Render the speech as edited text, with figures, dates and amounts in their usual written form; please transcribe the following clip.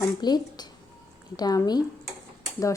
Complete. এটা আমি 10।